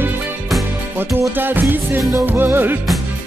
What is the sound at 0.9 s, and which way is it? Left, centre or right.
Music, right.